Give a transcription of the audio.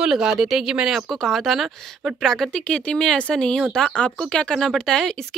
लगा देते हैं, कि मैंने आपको कहा था ना, बट प्राकृतिक खेती में ऐसा नहीं होता। आपको क्या करना पड़ता है, इसके